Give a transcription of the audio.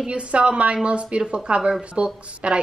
If you saw my most beautiful cover books that I